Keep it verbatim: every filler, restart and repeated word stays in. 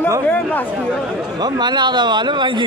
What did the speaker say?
Man mana adamani manga.